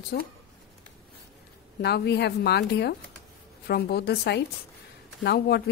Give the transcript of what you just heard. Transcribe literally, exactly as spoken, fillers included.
So now we have marked here from both the sides. Now what we